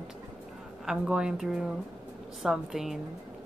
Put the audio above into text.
I'm going through something.